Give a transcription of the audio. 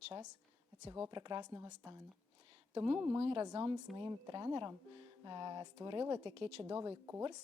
Час цього прекрасного стану. Тому ми разом з моїм тренером створили такий чудовий курс.